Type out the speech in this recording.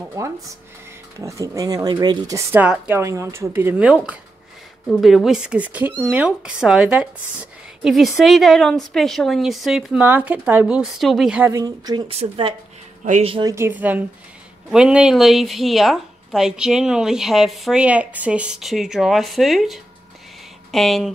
At once, but I think they're nearly ready to start going on to a bit of milk, a little bit of Whiskas kitten milk. So that's, if you see that on special in your supermarket, they will still be having drinks of that. I usually give them, when they leave here, they generally have free access to dry food, and